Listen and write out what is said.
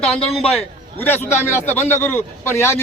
आंदोलन उभं आहे. उद्या सुद्धा आम्ही रस्ता बंद करू, पण या.